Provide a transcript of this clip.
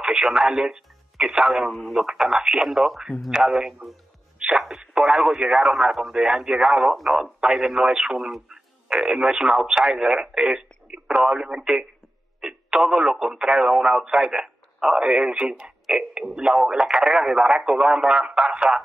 Profesionales que saben lo que están haciendo, saben, o sea, por algo llegaron a donde han llegado, ¿no? Biden no es un outsider, es probablemente todo lo contrario a un outsider, ¿no? Es decir, la carrera de Barack Obama pasa.